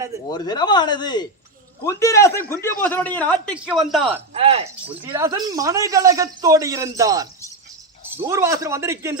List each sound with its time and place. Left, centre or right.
0.3 s a man's voice: centre
4.4 s speech: right
5.0 s speech: centre